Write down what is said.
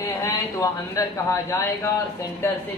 हैं तो वह अंदर कहा जाएगा और सेंटर से।